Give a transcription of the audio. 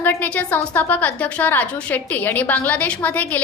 संघटनेचे संस्थापक अध्यक्ष राजू शेट्टी यांनी बांगलादेशमध्ये गेले.